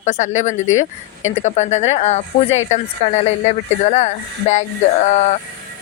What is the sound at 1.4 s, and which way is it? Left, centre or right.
Speech, left.